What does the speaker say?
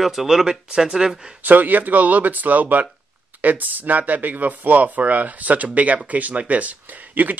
It's a little bit sensitive, so you have to go a little bit slow, but it's not that big of a flaw for such a big application like this. You could